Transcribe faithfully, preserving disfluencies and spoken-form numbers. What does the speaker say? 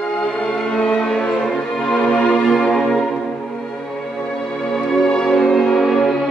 (no speech)